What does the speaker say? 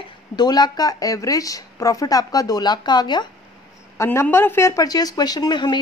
2 लाख का average profit आपका 2 लाख का आ गया। और number of year purchase question में हमें।